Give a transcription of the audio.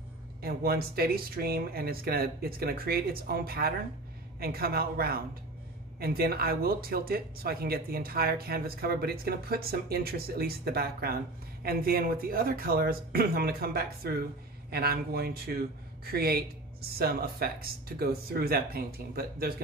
And one steady stream, and it's gonna create its own pattern and come out round. And then I will tilt it so I can get the entire canvas covered, but it's gonna put some interest at least at the background. And then with the other colors, I'm gonna come back through and I'm going to create some effects to go through that painting. But there's